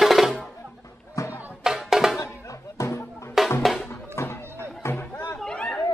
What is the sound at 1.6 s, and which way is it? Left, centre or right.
Music, centre.